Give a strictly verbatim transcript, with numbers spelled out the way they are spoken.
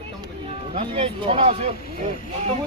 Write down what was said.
나중에 전화하세요. 예.